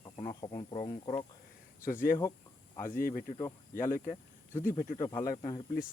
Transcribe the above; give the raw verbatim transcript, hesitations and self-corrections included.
আপোনাৰ সপোন পূৰণ কৰক। চ' যিয়ে হওক, আজি এই ভিডিঅ'টো ইয়ালৈকে। যদি ভিডিঅ'টো ভাল লাগে, তেনেহ'লে প্লিজ।